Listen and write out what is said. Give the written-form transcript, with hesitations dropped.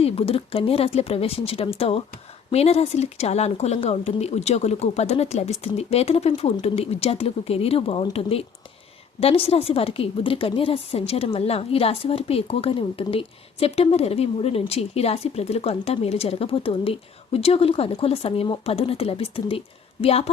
బుధుడు కన్యారాశిలో ప్రవేశించడంతో మీనరాశులకి చాలా అనుకూలంగా ఉంటుంది. ఉద్యోగులకు పదోన్నతి లభిస్తుంది. వేతన పెంపు ఉంటుంది. విద్యార్థులకు కెరీరు బాగుంటుంది. ధనుసు రాశి వారికి బుధుడి కన్యారాశి సంచారం వలన ఈ రాశి వారిపై ఎక్కువగానే ఉంటుంది. సెప్టెంబర్ 23 నుంచి ఈ రాశి ప్రజలకు అంతా మేలు జరగబోతోంది. ఉద్యోగులకు అనుకూల సమయము, పదోన్నతి లభిస్తుంది.